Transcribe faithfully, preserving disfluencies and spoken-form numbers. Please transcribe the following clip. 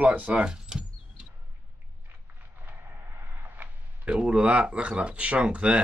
Like so. All of that, look at that chunk there.